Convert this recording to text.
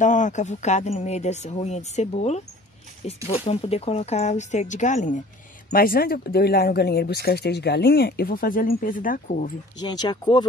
Dar uma cavucada no meio dessa roinha de cebola, para poder colocar o esterco de galinha. Mas antes de eu ir lá no galinheiro buscar o esterco de galinha, eu vou fazer a limpeza da couve. Gente, a couve